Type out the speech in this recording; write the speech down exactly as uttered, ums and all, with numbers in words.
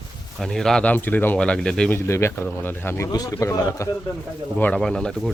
आणि राधा आमची लय दमवायला लागली, लय म्हणजे लय बेकार दमवायला लागली. आम्ही एक दुसरी बघणार आता, घोडा बघणार नाही तर घोडा.